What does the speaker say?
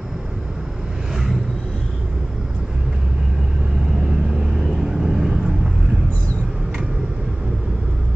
(no speech)